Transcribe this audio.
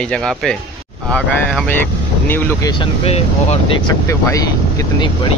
जगह पे। आ गए हम एक न्यू लोकेशन पे और देख सकते हो भाई कितनी बड़ी।